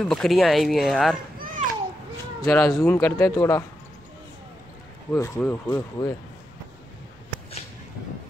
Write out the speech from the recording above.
बकरियां आई हुई हैं यार, ज़रा जूम करते हैं थोड़ा। हुए हुए हुए हुए।